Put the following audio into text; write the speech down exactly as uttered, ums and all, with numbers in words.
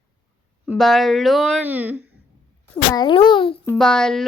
Balloon. Balloon. Balloon.